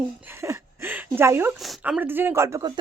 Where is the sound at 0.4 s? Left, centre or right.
Right.